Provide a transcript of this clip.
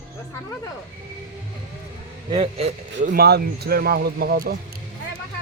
মা, ছেলের মা হলুদ মাখাও তো।